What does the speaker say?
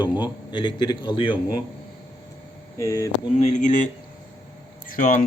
Mu? Elektrik alıyor mu? Bununla ilgili şu anda.